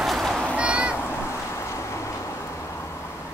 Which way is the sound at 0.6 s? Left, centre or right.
Centre.